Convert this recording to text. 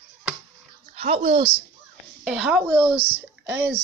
Hot Wheels. A Hot Wheels is.